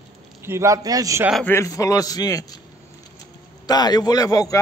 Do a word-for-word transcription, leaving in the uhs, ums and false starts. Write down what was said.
Que lá tem a chave. Ele falou assim, tá, eu vou levar o carro.